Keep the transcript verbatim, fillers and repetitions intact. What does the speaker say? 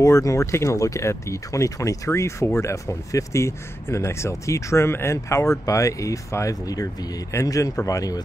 Ford, and we're taking a look at the twenty twenty-three Ford F one fifty in an X L T trim and powered by a five liter V eight engine, providing you with